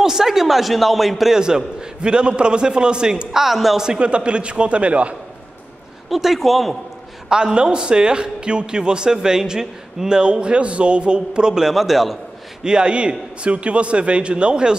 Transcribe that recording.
Consegue imaginar uma empresa virando para você e falando assim: ah, não, 50 pila de desconto é melhor? Não tem como. A não ser que o que você vende não resolva o problema dela. E aí, se o que você vende não resolve